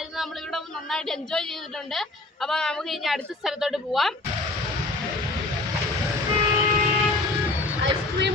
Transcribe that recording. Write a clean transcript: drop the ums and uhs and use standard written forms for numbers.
നമ്മളിവിടെ നന്നായിട്ട് എൻജോയ് ചെയ്തിട്ടുണ്ട്. അപ്പോൾ നമുക്ക് ഇനി അടുത്ത സ്ഥലത്തോട്ട് പോവാം. ഐസ്ക്രീം.